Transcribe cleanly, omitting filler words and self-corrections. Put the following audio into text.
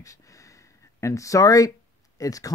And sorry, it's